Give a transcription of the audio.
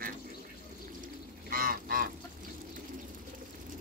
(no speech)